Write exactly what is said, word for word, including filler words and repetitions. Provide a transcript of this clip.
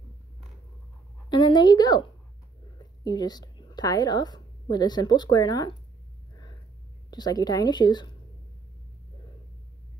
And then there you go. You just tie it off with a simple square knot, just like you're tying your shoes.